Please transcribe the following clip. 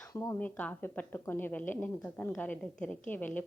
భూమి కాఫీ పట్టుకొని వెళ్ళి నేను గగన్ గారి దగ్గరికి వెళ్ళి.